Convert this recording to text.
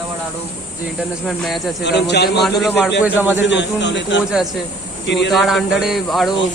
আবার আরও যে ইন্টারন্যাশনাল ম্যাচ আছে, তার মধ্যে মানোলো মার্কেজ আমাদের নতুন কোচ আছে, তো তার আন্ডারে আরও।